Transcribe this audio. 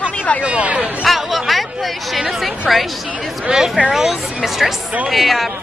Tell me about your role. Well, I play Shana St. Croix. She is Will Ferrell's mistress, a